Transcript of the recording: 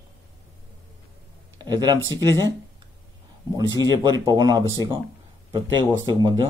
ଏଥିରେ ଆମେ ଶିଖିଲେ ଯେ ମଣିଷକୁ ଯେପରି ପବନ ଆବଶ୍ୟକ, ପ୍ରତ୍ୟେକ ବସ୍ତୁକୁ ମଧ୍ୟ।